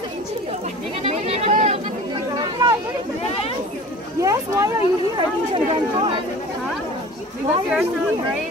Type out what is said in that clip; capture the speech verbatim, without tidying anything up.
Yes, why are you here at Incheon Grand Park? Huh? Why are you here?